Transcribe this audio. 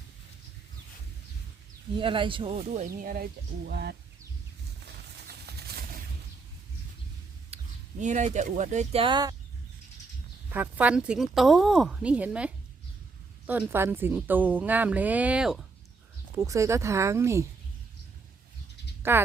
มีอะไรโชว์ด้วย มีอะไรจะอวด มีอะไรจะอวดด้วยจ้า ผักฟันสิงโต นี่เห็นไหม ต้นฟันสิงโตงามแล้ว ปลูกใส่กระถางนี่ กล้า